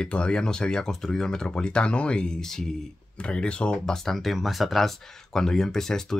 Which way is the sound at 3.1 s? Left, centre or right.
Centre.